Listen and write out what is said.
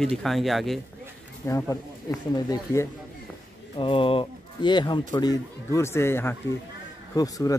दिखाएंगे आगे। यहाँ पर इस समय देखिए, और ये हम थोड़ी दूर से यहाँ की खूबसूरत।